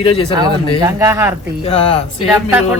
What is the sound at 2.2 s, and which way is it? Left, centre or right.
Speech, centre.